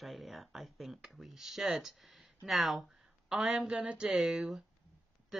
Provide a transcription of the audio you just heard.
Australia. I think we should. Now, I am going to do the